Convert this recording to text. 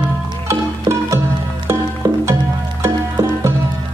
(no speech)